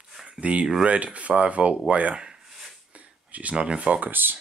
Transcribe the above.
The red 5 volt wire, which is not in focus.